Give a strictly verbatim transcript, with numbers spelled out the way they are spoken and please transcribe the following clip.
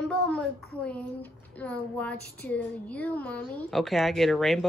Rainbow McQueen uh, watch to you, Mommy. Okay, I get a rainbow.